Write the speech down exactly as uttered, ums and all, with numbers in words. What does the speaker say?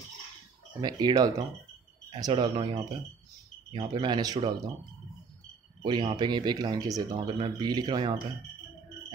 मैं ए डालता हूँ, ऐसा डालता हूँ यहाँ पे, यहाँ पे मैं N H two डालता हूँ और यहाँ पे कहीं पे एक लाइन खींच देता हूँ। अगर मैं बी लिख रहा हूँ यहाँ पे।